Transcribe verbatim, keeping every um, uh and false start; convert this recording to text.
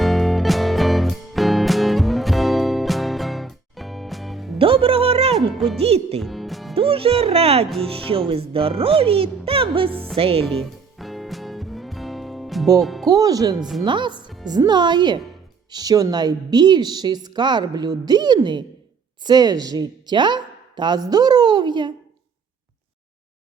Доброго ранку, діти! Дуже раді, що ви здорові та веселі. Бо кожен з нас знає, що найбільший скарб людини – це життя та здоров'я.